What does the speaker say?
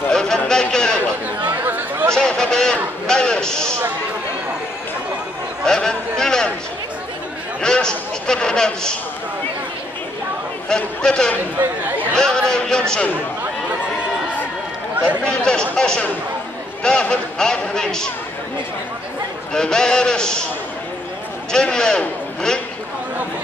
Van Nijkerk, Salvador Meijers. En van Nuland, Joost Stokkermans. Van Putten, Jarno Jansen. Van Unitas Assen, David Haverdings. De Wijders, Jamie Brink.